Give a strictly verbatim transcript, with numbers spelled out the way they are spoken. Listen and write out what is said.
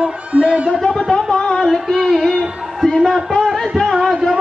ने गजब धमाल की, सीमा पर।